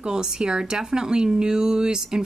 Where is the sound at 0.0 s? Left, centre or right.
Centre.